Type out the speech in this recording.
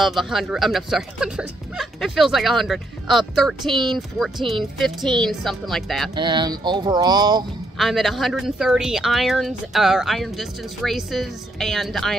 Of 100, I'm no, sorry, 100. It feels like 100. 13, 14, 15, something like that. And overall? I'm at 130 irons, or iron distance races, and I